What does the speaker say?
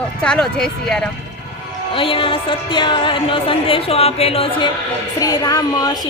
ચાલો, જય સિયારામ. અહીંયા સત્યનો સંદેશો આપેલો છે. શ્રી રામ.